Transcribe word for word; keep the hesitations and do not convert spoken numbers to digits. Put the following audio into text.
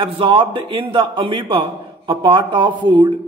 Absorbed in the amoeba, a part of food.